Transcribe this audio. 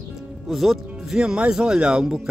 Os outros vinham mais olhar um bocado.